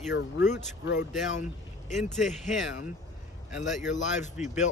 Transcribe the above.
Your roots grow down into him and let your lives be built.